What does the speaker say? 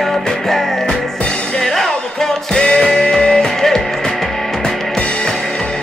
Of your past. Get on the court.